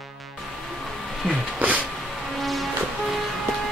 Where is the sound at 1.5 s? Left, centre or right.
Right.